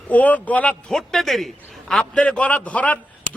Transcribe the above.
ও গলা ধরতে দেরি, আপনার গলা ধরার।